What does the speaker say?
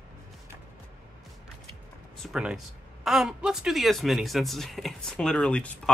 Super nice. Let's do the SMini since it's literally just